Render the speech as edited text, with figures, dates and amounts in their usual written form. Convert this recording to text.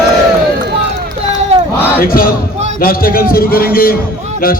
एक साथ राष्ट्रगान शुरू करेंगे।